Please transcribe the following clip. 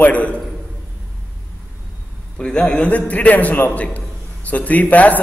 ஆயிடுவது. புரியுதா? இது வந்து 3 dimensional object. So 3 pairs.